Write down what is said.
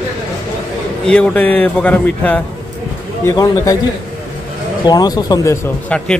ଇଏ ଗୋଟେ ପ୍ରକାର ମିଠା। ଇଏ କ'ଣ ଲେଖା ହେଇଛି? ପଣସ ସନ୍ଦେଶ 60।